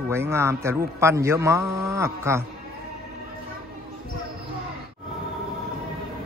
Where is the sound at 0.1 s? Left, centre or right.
Centre.